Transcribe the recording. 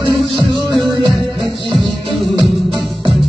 Не чую, я не чую.